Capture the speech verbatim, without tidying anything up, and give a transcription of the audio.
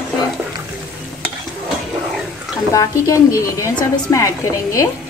हम बाकी के इंग्रेडिएंट्स अब इसमें ऐड करेंगे।